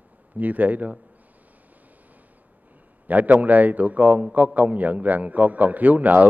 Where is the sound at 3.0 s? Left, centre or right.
Right.